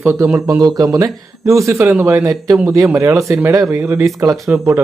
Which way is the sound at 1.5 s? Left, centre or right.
Right.